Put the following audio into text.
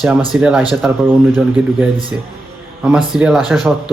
আমার সিরিয়াল আইসা তারপর অন্যজনকে ঢুকিয়ে দিছে। আমার সিরিয়াল আসা সত্ত্বেও।